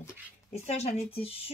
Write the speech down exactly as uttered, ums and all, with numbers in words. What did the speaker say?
Et ça, j'en étais sûre.